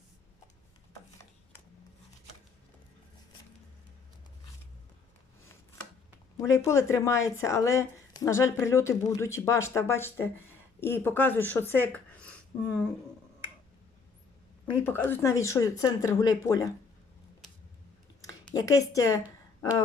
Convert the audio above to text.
Гуляйполе тримається, але, на жаль, прильоти будуть. Башта, бачите, і показують, що це як. Мені показують навіть, що центр Гуляйполя. Якесь.